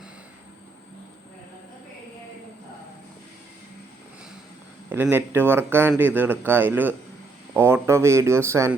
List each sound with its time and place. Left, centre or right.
4.9 s speech: centre